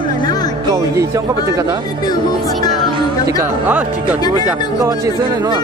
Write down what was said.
18 xyoo, koj puas tseem kawm ntawv? Tsis kawm, tsis kawm tsis ua cas, koj ua tsi xwb ne no?